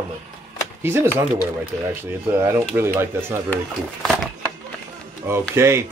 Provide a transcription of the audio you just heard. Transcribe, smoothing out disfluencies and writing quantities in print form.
He's in his underwear right there, actually. I don't really like that. It's not very cool. Okay.